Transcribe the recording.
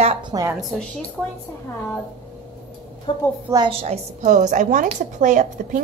That plan. So she's going to have purple flesh, I suppose. I wanted to play up the pink.